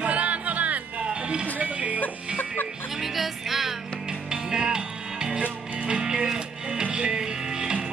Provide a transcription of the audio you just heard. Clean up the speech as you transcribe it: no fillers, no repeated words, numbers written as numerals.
Hold on, hold on. Let me just, Now, don't forget to change.